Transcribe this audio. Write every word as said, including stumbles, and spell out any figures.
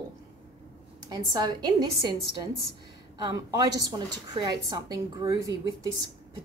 And so in this instance, um, I just wanted to create something groovy with this.